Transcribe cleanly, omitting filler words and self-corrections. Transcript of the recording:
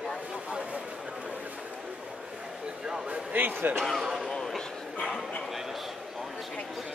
Ethan.